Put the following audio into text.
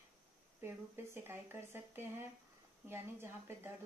पेड़ू पे सिकाई कर सकते हैं, यानी जहाँ पे दर्द।